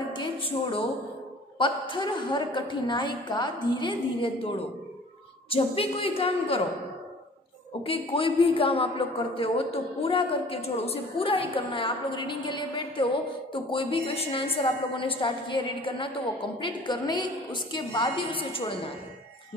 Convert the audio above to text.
करके छोड़ो, पत्थर हर कठिनाई का धीरे धीरे तोड़ो। जब भी कोई काम करो, ओके, कोई भी काम आप लोग करते हो तो पूरा करके छोड़ो, उसे पूरा ही करना है। आप लोग रीडिंग के लिए बैठते हो तो कोई भी क्वेश्चन आंसर आप लोगों ने स्टार्ट किया रीड करना, तो वो कंप्लीट करने ही उसके बाद ही उसे छोड़ना है।